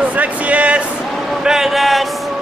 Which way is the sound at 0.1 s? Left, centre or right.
Centre.